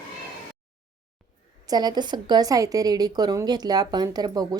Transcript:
चला तर सगळं साहित्य रेडी करून घेतलं आपण. तर बघू.